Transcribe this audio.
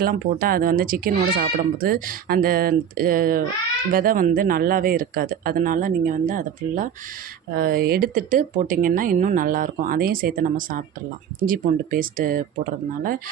எல்லாம் போட்டால் அது வந்து சிக்கனோடு சாப்பிடும்போது அந்த விதை வந்து நல்லாவே இருக்காது. அதனால நீங்கள் வந்து அதை ஃபுல்லாக எடுத்துட்டு போட்டிங்கன்னா இன்னும் நல்லாயிருக்கும். அதையும் சேர்த்து நம்ம சாப்பிட்றலாம் இஞ்சி பூண்டு பேஸ்ட்டு போடுறதுனால.